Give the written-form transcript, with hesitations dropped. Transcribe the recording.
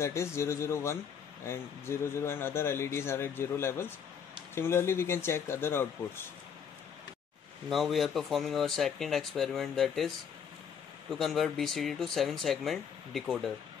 That is 0 0 1 and 0 0, and other LEDs are at 0 levels. Similarly, we can check other outputs. Now we are performing our second experiment, that is to convert BCD to 7 segment decoder.